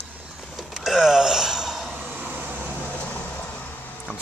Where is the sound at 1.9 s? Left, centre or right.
Right.